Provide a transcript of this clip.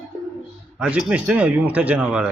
Acıkmış değil mi? Yumurta canavarı.